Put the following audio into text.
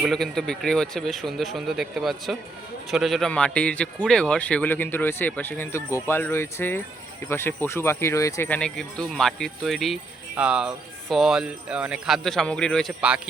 এগুলো কিন্তু বিক্রি হচ্ছে, বেশ সুন্দর সুন্দর দেখতে পাচ্ছ। ছোট ছোট মাটির যে কুড়ে ঘর সেগুলো কিন্তু রয়েছে। এপাশে কিন্তু গোপাল রয়েছে, এপাশে পশু পাখি রয়েছে। এখানে কিন্তু মাটির তৈরি ফল মানে খাদ্য সামগ্রী রয়েছে, পাখি।